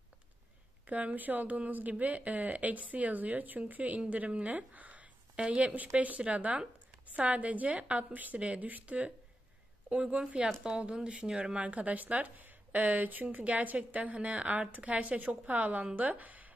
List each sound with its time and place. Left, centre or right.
0.8 s speech: right
5.3 s speech: right
5.9 s a woman's voice: right
11.5 s a woman's voice: right